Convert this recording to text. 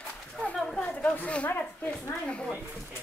Oh no, we're gonna have to go soon. I got to piss and I ain't a boy.